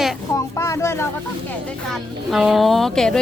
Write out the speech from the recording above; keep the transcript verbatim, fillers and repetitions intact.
ของป้าด้วยเราก็ต้องแกะด้วยกัน อ๋อ แกะด้วย